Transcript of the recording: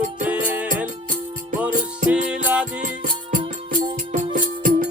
তেল বরশিলাদি।